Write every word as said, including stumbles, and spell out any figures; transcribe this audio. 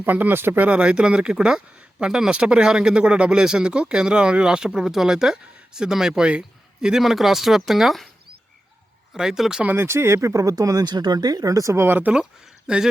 పంట నష్టపోయారో రైతులందరికీ కూడా పంట నష్టపరిహారం కింద కూడా డబ్బులు వేసేందుకు కేంద్ర మరియు రాష్ట్ర ప్రభుత్వాలు అయితే సిద్ధమైపోయాయి. ఇది మనకు రాష్ట్ర వ్యాప్తంగా రైతులకు సంబంధించి ఏపీ ప్రభుత్వం అందించినటువంటి రెండు శుభవార్తలు. దయచేసి.